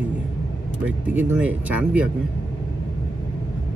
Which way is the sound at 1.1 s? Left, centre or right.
Centre.